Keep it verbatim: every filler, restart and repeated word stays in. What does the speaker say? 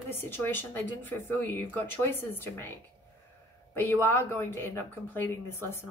This situation, they didn't fulfill you. You've got choices to make. But you are going to end up completing this lesson.